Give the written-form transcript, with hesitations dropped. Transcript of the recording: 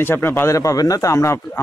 আপনার বাজারে পাবেন না। তো আমরা।